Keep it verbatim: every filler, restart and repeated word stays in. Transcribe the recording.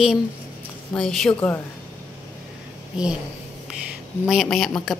May sugar. Ayan. Maya-maya magkape.